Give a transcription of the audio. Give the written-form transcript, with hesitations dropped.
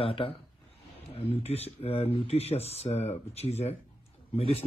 आटा न्यूट्रिशियस चीज़ है, मेडिसिन।